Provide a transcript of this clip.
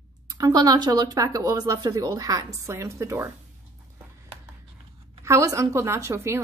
Uncle Nacho looked back at what was left of the old hat and slammed the door. How was Uncle Nacho feeling?